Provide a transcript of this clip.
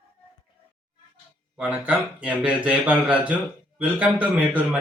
வணக்கம், என் பேர் Jayapal Raju. Welcome to Mettur.